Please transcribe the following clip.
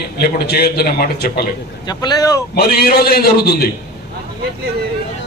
లేకుంటే చేయొద్దు అనే మాట చెప్పలేదు. చెప్పలేదు. మరి ఈ రోజు ఏం జరుగుతుంది?